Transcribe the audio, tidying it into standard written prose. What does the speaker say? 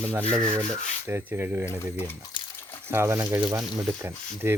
നല്ലതുപോലെ തേച്ച് കഴുകുകയാണ് രവിയണ്ണ. സാധനം കഴുകാൻ മിടുക്കൻ. രവി.